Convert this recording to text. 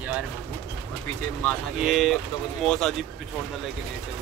यार और पीछे माथा ये मौसा जी पिछोड़ना लेके लेटे।